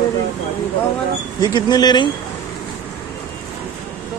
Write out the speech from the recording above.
ये कितने ले रही?